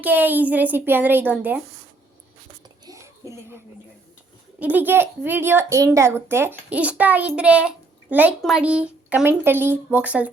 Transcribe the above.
Easy recipe ಅಂದರೆ ಇದೊಂದೇ. ಇಲ್ಲಿಗೆ ವಿಡಿಯೋ ಎಂಡ್ ಆಗುತ್ತೆ. ಇಷ್ಟ ಆಗಿದ್ದರೆ ಲೈಕ್ ಮಾಡಿ, ಕಮೆಂಟಲ್ಲಿ ಬಾಕ್ಸಲ್ಲಿ.